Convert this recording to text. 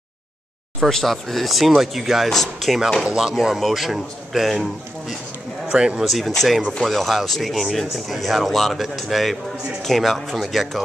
First off, it seemed like you guys came out with a lot more emotion than Franton was even saying before the Ohio State game. You didn't think that you had a lot of it today. Came out from the get-go.